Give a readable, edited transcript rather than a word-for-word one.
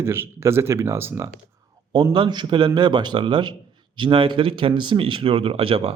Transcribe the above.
Gazete binasına. Ondan şüphelenmeye başlarlar, cinayetleri kendisi mi işliyordur acaba?